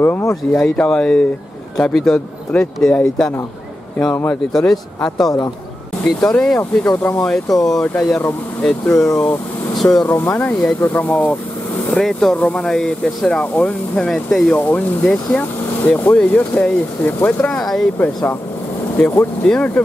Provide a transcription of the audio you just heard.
Vemos y ahí estaba el capítulo 3 de Aitana. Y vamos, escritores, hasta ahora. Escritores, aquí encontramos esto, calle Soy Romana, y ahí encontramos Reto Romana y tercera o un cementerio o un iglesia de Julio y yo ahí se encuentra ahí presa. De Julio.